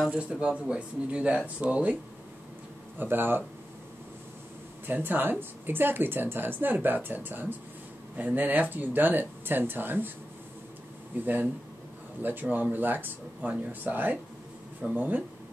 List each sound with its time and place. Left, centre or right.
0.1 s speech: centre
3.0 s speech: right
4.8 s speech: right
11.1 s speech: right